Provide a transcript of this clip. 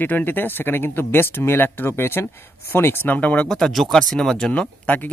2020-তে, সেখানে কিন্তু best mail অ্যাক্টরও পেয়েছেন ফিনিক্স, নামটা মনে রাখবো, তার জোকার সিনেমার জন্য। তাকে।